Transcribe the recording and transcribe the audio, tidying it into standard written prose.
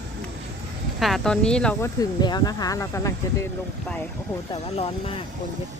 ค่ะ ตอนนี้เราก็ถึงแล้วนะคะ เรากำลังจะเดินลงไป โอ้โห แต่ว่าร้อนมากคนเยอะ